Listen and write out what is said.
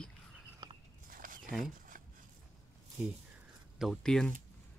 Ok. Thì đầu tiên.